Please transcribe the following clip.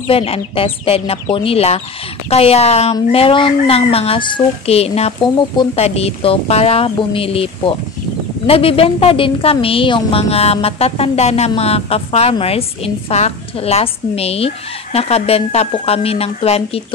And tested na po nila. Kaya meron ng mga suki na pumupunta dito para bumili po. Nagbibenta din kami yung mga matatanda na mga ka-farmers. In fact, last May, nakabenta po kami ng 22